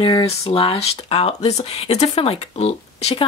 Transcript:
Slashed out. This is different, like she got.